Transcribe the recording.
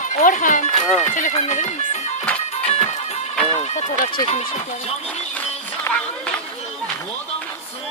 Orhan, telefonunu verir misin? Fotoğraf çekin uşakları.